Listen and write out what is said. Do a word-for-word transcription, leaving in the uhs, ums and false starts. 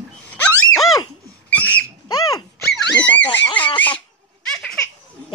Ah! Ah! Can you stop that? Ah!